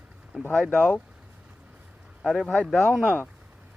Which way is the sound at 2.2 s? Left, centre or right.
Centre.